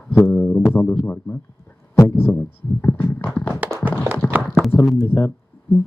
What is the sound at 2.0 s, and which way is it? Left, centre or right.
Speech, left.